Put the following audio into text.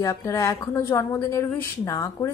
আপনারা এখনও জন্মদিনের উইশ না করে